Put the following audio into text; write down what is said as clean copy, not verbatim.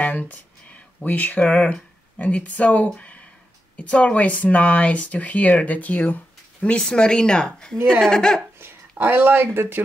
And wish her. And it's always nice to hear that you miss Marina. Yeah, I like that you